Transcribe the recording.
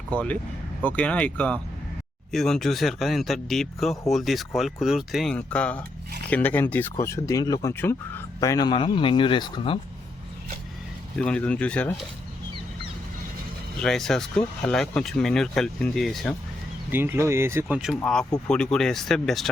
పెట్టుకోవాలి. ఓకేనా? ఇక ఇది కొంచెం చూసారు కదా, ఇంత డీప్గా హోల్ తీసుకోవాలి. కుదిరితే ఇంకా కిందకైనా తీసుకోవచ్చు. దీంట్లో కొంచెం పైన మనం మెన్యూర్ వేసుకుందాం. ఇదిగోండి, ఇది చూసారా, రైస్ హస్క్ అలాగే కొంచెం మెన్యూర్ కలిపింది వేసాం. దీంట్లో వేసి కొంచెం ఆకు పొడి కూడా వేస్తే బెస్ట్.